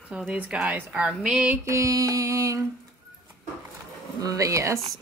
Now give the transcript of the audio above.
So these guys are making this.